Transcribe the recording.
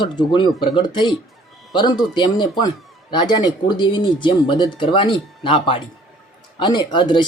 જોગણીઓ પ્રગટ થઈ, પરંતુ તેમને પણ રાજાને કુળદેવીની જેમ મદદ કરવાની ના પાડી અને અદૃશ્ય.